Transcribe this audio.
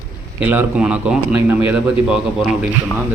எல்லாருக்கும் வணக்கம். இன்றைக்கி நம்ம எதை பற்றி பார்க்க போகிறோம் அப்படின்னு சொன்னால், இந்த